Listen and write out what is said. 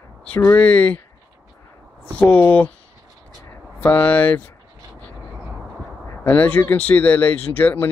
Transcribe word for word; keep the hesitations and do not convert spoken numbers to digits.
Three, four, five. And as you can see there, ladies and gentlemen,